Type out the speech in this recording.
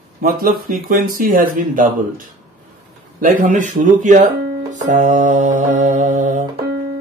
मतलब frequency has been doubled. Like हमने शुरू किया सा।